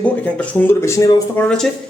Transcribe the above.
এখানে একটা সুন্দর বেসিনের ব্যবস্থা করা রয়েছে।